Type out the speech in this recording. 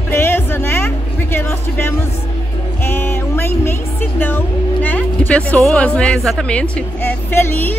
Surpresa, né? Porque nós tivemos uma imensidão, né? De pessoas, né? Exatamente. Feliz.